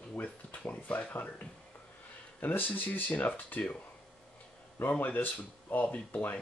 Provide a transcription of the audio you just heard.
with the 2500. And this is easy enough to do. Normally this would all be blank.